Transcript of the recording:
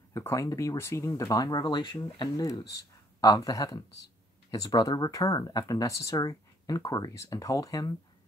who claimed to be receiving divine revelation and news of the heavens. His brother returned after necessary inquiries and told him